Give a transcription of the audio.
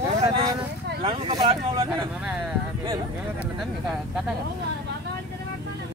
ලණුව කපලා හරි අවුලක් නෑ. මම මේව කරලා දැන් කතා කරා.